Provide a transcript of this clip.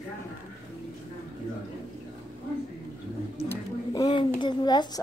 And that's